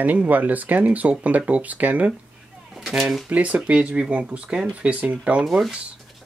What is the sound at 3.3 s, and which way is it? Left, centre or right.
Speech, right.